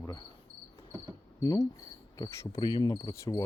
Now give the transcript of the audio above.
Ну, так що приємно працювати.